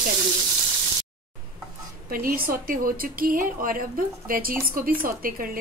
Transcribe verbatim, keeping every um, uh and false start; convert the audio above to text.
करेंगे। पनीर सौते हो चुकी है और अब वेजीज को भी सौते कर ले।